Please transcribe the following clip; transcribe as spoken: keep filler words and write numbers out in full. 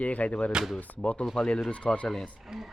কে খাইতে পারে লুডুস? বোতল ফালিয়ে লুডুস খাওয়ার চ্যালেঞ্জ।